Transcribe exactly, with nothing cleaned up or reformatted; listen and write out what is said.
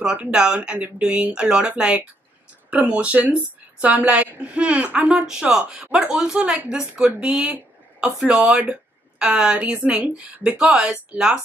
Brought it down and they're doing a lot of like promotions. So I'm like, hmm, I'm not sure. But also like this could be a flawed uh, reasoning, because last